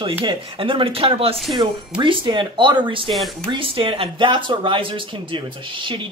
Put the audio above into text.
Hit, and then I'm going to counterblast 2, restand, auto restand, restand, and that's what Raizers can do. It's a shitty